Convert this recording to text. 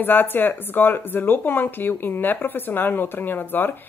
Organizacije zgolj zelo pomanjkljiv in neprofesionalen notranji nadzor.